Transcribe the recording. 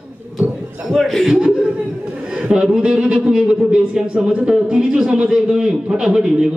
रुँदै रुँदै पुगेको थियो बेस क्याम्पसम्म चाहिँ, तर तिलिचोसम्म चाहिँ एकदमै फटाफट हिँडेको।